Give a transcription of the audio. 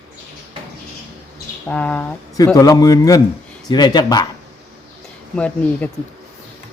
ปาด ซื้อตัวละหมื่นเงินสิได้จักบาท เมื่อนี้ก็สิ